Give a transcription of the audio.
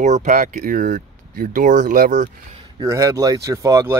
Door pack, your door lever, your headlights, your fog lights.